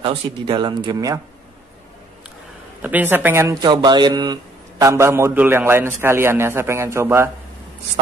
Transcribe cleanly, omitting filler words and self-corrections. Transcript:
Tahu sih di dalam gamenya. Tapi saya pengen cobain tambah modul yang lain sekalian ya. Saya pengen coba.